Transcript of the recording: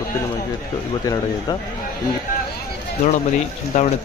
ಇವತ್ತೇನು ಅಂತ ನಿಮಗೆ ನೋಡೋಣ ಬನ್ನಿ. ಚಿಂತಾಮಣಿ.